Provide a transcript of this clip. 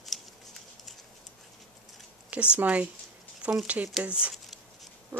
Guess my foam tape is